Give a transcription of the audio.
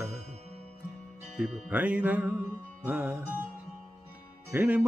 Keep the pain out of my eyes. Anybody.